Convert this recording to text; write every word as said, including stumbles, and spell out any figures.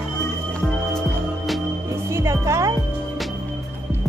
You see the car?